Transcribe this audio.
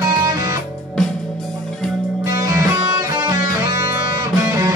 (no speech)